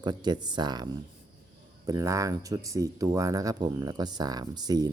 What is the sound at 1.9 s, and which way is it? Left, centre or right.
Speech, centre.